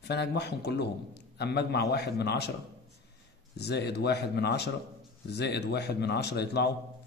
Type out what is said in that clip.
فأنا أجمعهم كلهم، أما أجمع 1 من 10 زائد 1 من 10 زائد 1 من 10 يطلعوا.